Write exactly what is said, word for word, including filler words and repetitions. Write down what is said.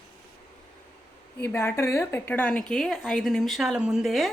ఈ బ్యాటర్ పెట్టడానికి ఐదు నిమిషాల ముందే.